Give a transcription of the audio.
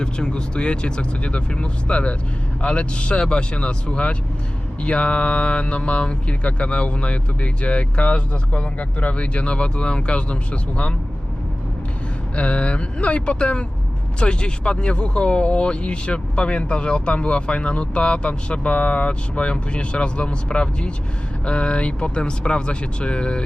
W czym gustujecie, co chcecie do filmów wstawiać, ale trzeba się nasłuchać. Ja no, mam kilka kanałów na YouTubie, gdzie każda składanka, która wyjdzie nowa, to tam każdą przesłucham. No i potem coś gdzieś wpadnie w ucho i się pamięta, że o, tam była fajna nuta, tam trzeba ją później jeszcze raz w domu sprawdzić i potem sprawdza się, czy